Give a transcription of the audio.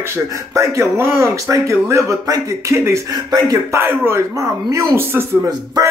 Thank your lungs, thank your liver, thank your kidneys, thank your thyroids. My immune system is very